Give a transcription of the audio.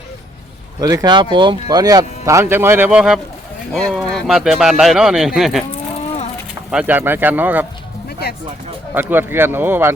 สวัสดีครับผมขออนุญาตถามจักหน่อยได้บ่ครับ โอ้มาแต่บ้านใดเนาะนี่ มาจากไหนกันเนาะครับ มาจาก บ้านกวดเกลือนโอ้บ้าน